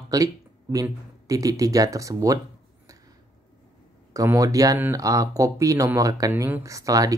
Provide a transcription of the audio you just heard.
Klik titik 3 tersebut. Kemudian copy nomor rekening. Setelah di